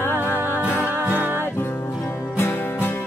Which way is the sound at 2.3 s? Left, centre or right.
Left.